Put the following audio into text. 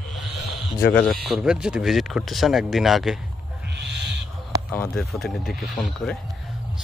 যোগাযোগ করবেন। যদি ভিজিট করতে চান একদিন আগে আমাদের প্রতিনিধিকে ফোন করে।